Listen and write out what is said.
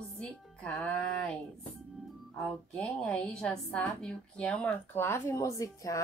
Musicais. Alguém aí já sabe o que é uma clave musical?